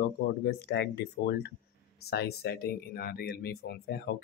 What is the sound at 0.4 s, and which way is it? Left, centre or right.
Speech, left.